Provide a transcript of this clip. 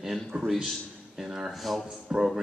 Increase in our health program.